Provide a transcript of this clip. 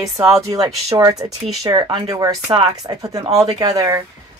So I'll do like shorts, a t-shirt, underwear, socks. I put them all together.